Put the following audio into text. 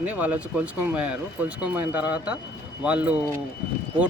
వాళ్ళు వచ్చి కొలుచుకొని పోయారు. కొలుచుకొని పోయిన తర్వాత వాళ్ళు కోర్టు.